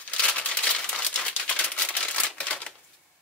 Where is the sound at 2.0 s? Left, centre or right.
Centre.